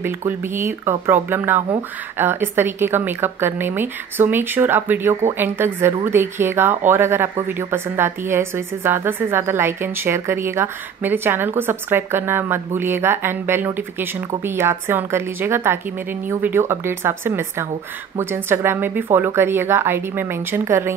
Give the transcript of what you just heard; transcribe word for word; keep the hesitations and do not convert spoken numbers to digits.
बिल्कुल भी प्रॉब्लम ना हो इस तरीके का मेकअप करने में। So make sure आप वीडियो को एंड तक ज़रूर देखिएगा और अगर आपको वीडियो पसंद आती है सो इसे ज़्यादा से ज़्यादा like and share करिएगा। मेरे चैनल को सब्सक्राइब करना मत भूलिएगा and bell notification को भी याद से ऑन कर लीजिएगा ताकि मेरे new video updates आपसे मिस ना हो। मुझे इंस्टाग्राम में भी फॉलो करिएगा, आईडी मैं मेंशन कर रही।